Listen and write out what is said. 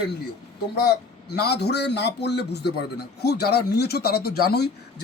ফ্রেন্ডলিও, তোমরা না ধরে না পড়লে বুঝতে পারবে না। খুব যারা নিয়েছো তারা তো জানোই।